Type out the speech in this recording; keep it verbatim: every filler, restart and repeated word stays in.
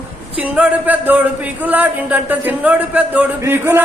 చిన్నోడు పెద్దోడు పీకులాడిండంట, చిన్నోడు పెద్దోడు పీకులా.